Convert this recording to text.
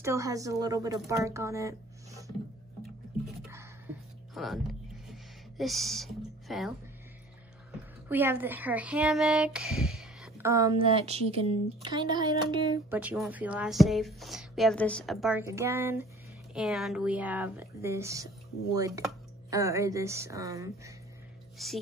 Still has a little bit of bark on it. Hold on. This fell. We have her hammock that she can kind of hide under, but she won't feel as safe. We have this bark again, and we have this wood, or this